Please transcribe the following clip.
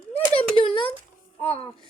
Nereden biliyorsun lan? Aa.